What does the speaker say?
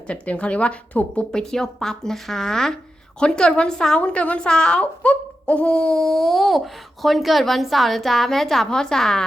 จัดเต็มเขาเรียกว่าถูกปุ๊บไปเที่ยวปั๊บนะคะ คนเกิดวันเสาร์คนเกิดวันเสาร์ปุ๊บโอ้โห คนเกิดวันเสาร์นะจ๊ะแม่จ๋าพ่อจ๋า